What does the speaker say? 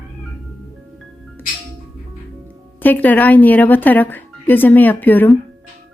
Tekrar aynı yere batarak gözeme yapıyorum.